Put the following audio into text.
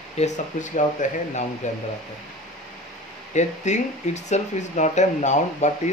ये सब कुछ क्या होता है? नाउन के अंदर आता है। A thing itself is not a noun but.